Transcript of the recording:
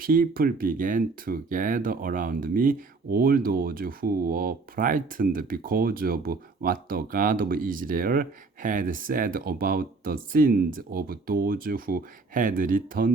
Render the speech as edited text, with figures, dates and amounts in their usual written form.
People began to gather around me, all those who were frightened because of what the God of Israel had said about the sins of those who had returned.